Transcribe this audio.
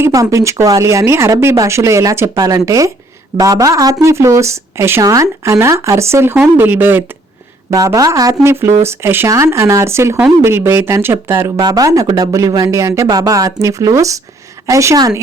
పంపించుకోవాలి అని అరబీ భాషలో ఎలా చెప్పాలంటే బాబా ఆత్ని ఫ్లూస్ ఎషాన్ అనా అర్సిల్ హోమ్ బిల్బేత్. బాబా ఆత్ని ఫ్లూస్ ఎషాన్ అనా అర్సిల్ హోమ్ బిల్బేత్ అని చెప్తారు. బాబా నాకు డబ్బులు ఇవ్వండి అంటే బాబా ఆత్ని ఫ్లూస్ ఎషాన్.